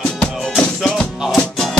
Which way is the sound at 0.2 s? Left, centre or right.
Centre.